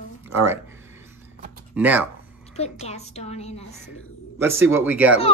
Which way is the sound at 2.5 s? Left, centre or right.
Centre.